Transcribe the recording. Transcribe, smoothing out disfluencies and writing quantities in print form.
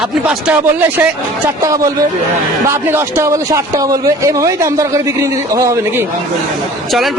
আপনি 5 টাকা বললে সে 4 টাকা বলবে, বা আপনি 10 টাকা বললে সে 8 টাকা বলবে, এভাবেই দাম দর করে বিক্রি হবে নাকি? চলেন।